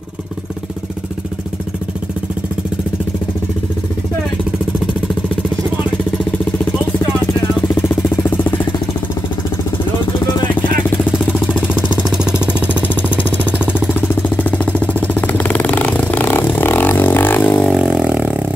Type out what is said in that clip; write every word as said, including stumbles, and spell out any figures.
Hey, come on. Full stop now. We don't do none of that caca.